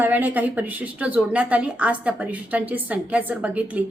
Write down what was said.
नव्याने काही परिशिष्ट जोडण्यात आली. आज त्या परिशिष्टांची संख्या जर बघितली.